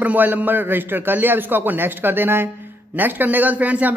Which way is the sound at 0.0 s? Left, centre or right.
Right.